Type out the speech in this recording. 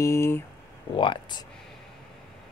What?